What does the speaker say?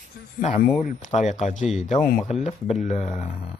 معمول بطريقة جيدة ومغلف.